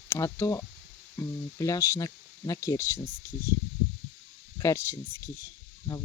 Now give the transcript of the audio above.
А то пляж на Керченський. Керченський. На.